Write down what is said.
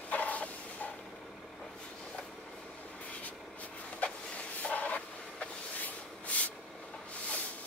(no speech)